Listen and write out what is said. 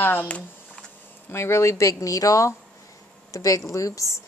My really big needle, the big loops.